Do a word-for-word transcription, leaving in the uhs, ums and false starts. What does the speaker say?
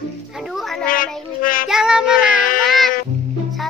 Aduh, anak-anak ini jangan lama-lama.